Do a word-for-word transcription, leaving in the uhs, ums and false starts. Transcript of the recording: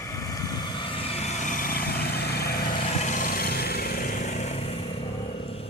(no speech)